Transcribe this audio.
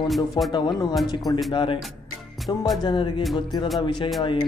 ಒಂದು ಫೋಟೋವನ್ನು ಹಂಚಿಕೊಂಡಿದ್ದಾರೆ. ತುಂಬ ಜನರಿಗೆ ಗೊತ್ತಿರದ ವಿಷಯ.